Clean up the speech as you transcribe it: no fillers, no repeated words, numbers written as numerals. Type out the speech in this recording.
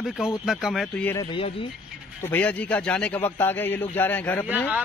भी कहूँ उतना कम है। तो ये रहे भैया जी, तो भैया जी का जाने का वक्त आ गया, ये लोग जा रहे हैं घर अपने।